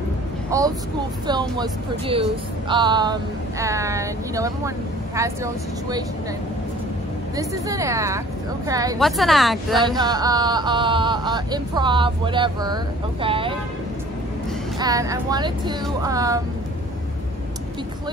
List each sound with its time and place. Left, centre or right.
0.5 s speech: centre
7.3 s speech: centre
9.0 s speech: centre
9.9 s speech: centre
14.8 s speech: centre